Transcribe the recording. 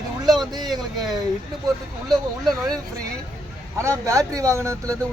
இது உள்ளே வந்து எங்களுக்கு இட்டுன்னு போகிறதுக்கு உள்ள நுழைவு ஃப்ரீ. ஆனால் பேட்டரி வாகனத்துலேருந்து.